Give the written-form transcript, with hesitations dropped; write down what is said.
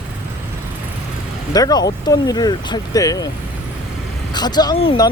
내가 어떤 일을 할 때 가장